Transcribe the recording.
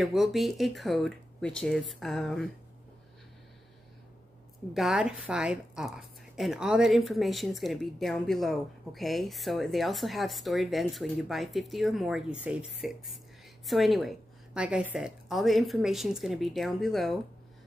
There will be a code, which is God5 off. And all that information is going to be down below, okay? So they also have store events. When you buy 50 or more, you save 6. So anyway, like I said, all the information is going to be down below.